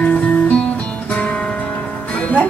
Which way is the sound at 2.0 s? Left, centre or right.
Left.